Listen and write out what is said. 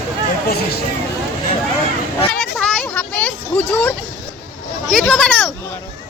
আরেক ভাই হাফেজ হুজুর, ঈদ মোবারক।